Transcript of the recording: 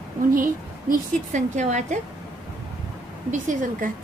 उन्हें निश्चित संख्यावाचक विशेषण कहते।